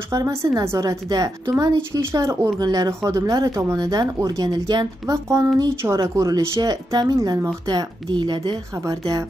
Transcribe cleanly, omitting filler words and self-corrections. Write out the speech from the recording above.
Boshqarmasi nazoratida tuman ichki ishlar organlari xodimlari tomonidan o'rganilgan va qonuniy chora ko'rilishi ta'minlanmoqda, deyiladi xabarda.